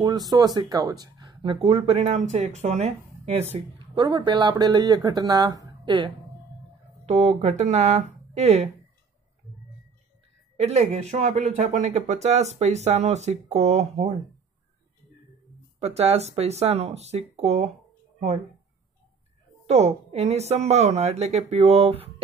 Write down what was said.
કુલ 100 સિક્કાઓ છે અને કુલ પરિણામ છે 180, બરોબર? પહેલાં આપણે લઈએ ઘટના એ. તો ઘટના એ એટલે કે શું આપેલું છે આપણને કે 50 પૈસાનો સિક્કો હોય, 50 પૈસાનો સિક્કો હોય તો એની સંભાવના એટલે કે પી ઓફ.